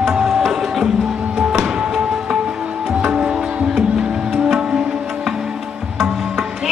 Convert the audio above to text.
(no speech)